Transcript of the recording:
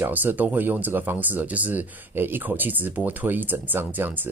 角色都会用这个方式哦，就是一口气直播推一整张这样子。